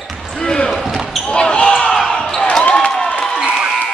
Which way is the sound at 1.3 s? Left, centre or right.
Left.